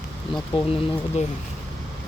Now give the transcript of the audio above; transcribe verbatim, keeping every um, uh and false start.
Наповнену водою.